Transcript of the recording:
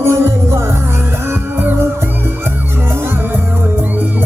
เลยดีกว่า